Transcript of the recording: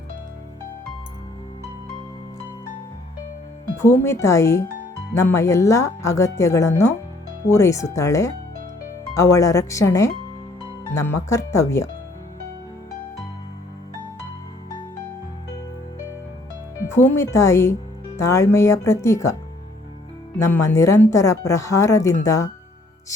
ಭೂಮಿ ತಾಯಿ ನಮ್ಮ ಎಲ್ಲ ಅಗತ್ಯಗಳನ್ನು ಪೂರೈಸುತ್ತಾಳೆ. ಅವಳ ರಕ್ಷಣೆ ನಮ್ಮ ಕರ್ತವ್ಯ. ಭೂಮಿ ತಾಯಿ ತಾಳ್ಮೆಯ ಪ್ರತೀಕ. ನಮ್ಮ ನಿರಂತರ ಪ್ರಹಾರದಿಂದ.